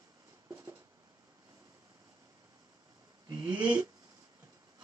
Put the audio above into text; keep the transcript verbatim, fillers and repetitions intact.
T.